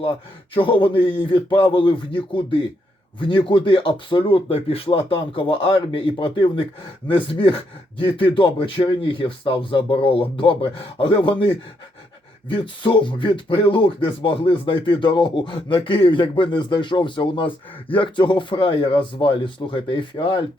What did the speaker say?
Чого вони її відправили в нікуди? В нікуди абсолютно пішла танкова армія, і противник не зміг дійти добре. Чернігів став заборолом, добре, але вони від Сум, від Прилук не змогли знайти дорогу на Київ, якби не знайшовся у нас. Як цього фраєра звали, слухайте, Ефіальт.